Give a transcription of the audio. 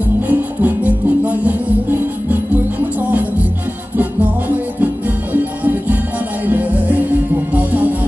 ถูกนิดถูกหน่อย มึงมันชอบสนิทถูกน้อยถูกนิดก็อย่าไปคิดอะไรเลยพวกเราชาวนา